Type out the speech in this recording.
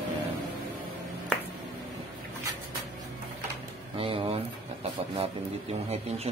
Ngayon, tatapat natin dito yung high tension.